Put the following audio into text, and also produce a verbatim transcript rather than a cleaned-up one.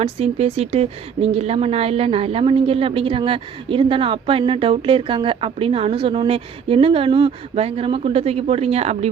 Scene பேசிட்டு நீங்கள் இல்லாமல் நான் இல்லை, நான் இல்லாமல் நீங்கள் இல்லை அப்படிங்கிறாங்க. இருந்தாலும் அப்பா என்ன டவுட்லேயே இருக்காங்க அப்படின்னு அனு சொன்னோன்னே, என்னங்க அனு பயங்கரமாக குண்டை தூக்கி போடுறீங்க அப்படி.